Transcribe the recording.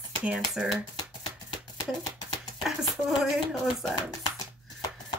Cancer. Absolutely no sense.